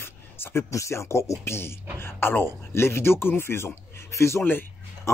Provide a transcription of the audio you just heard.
Ça peut pousser encore au pire. Alors, les vidéos que nous faisons, faisons-les.